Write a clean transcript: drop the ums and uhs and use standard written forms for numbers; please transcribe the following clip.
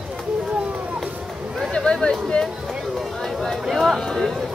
じゃあバイバイして。これは。